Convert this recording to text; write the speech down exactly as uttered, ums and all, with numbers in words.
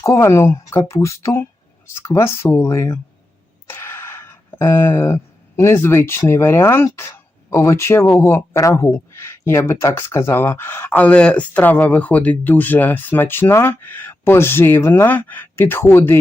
Ковану капусту з квасолею. Е, незвичний варіант овочевого рагу, я би так сказала. Але страва виходить дуже смачна, поживна, підходить.